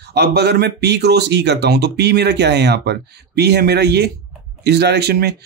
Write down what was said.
अब अगर मैं P cross E करता हूं तो P मेरा क्या है, यहाँ पर P है मेरा ये इस डायरेक्शन में।